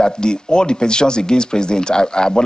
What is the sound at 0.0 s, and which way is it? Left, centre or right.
Speech, centre.